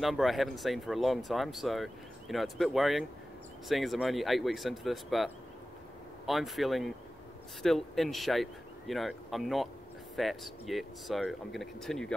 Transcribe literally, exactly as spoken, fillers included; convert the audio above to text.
Number I haven't seen for a long time, so you know, it's a bit worrying, seeing as I'm only eight weeks into this, but I'm feeling still in shape. You know, I'm not fat yet, so I'm gonna continue going.